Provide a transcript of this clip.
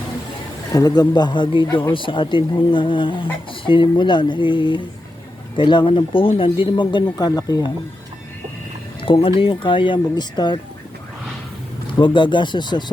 Talagang bahagi doon sa atin hong sinimulan ay kailangan ng puhunan, hindi naman ganun kalakihan. Kung ano yung kaya mag-start, huwag gagastos sa